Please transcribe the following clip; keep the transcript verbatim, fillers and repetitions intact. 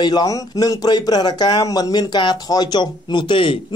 ឡង់និងព្រៃព្រះរកាមិនមានការថយចុះនោះទេ។